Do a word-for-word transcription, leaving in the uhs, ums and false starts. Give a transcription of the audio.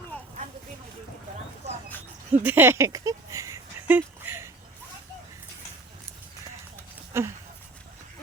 দেখ।